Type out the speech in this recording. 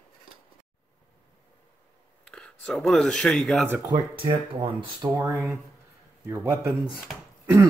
So I wanted to show you guys a quick tip on storing your weapons.